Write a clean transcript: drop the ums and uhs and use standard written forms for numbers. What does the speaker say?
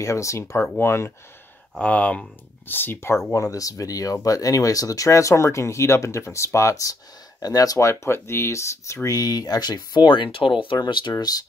You haven't seen part one, see part one of this video. But anyway, so the transformer can heat up in different spots, and that's why I put these three, actually four in total thermistors.